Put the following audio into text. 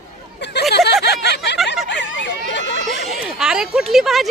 अरे, कुठली भाजी?